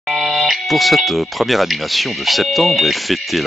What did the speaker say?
Pour cette première animation de septembre et fêter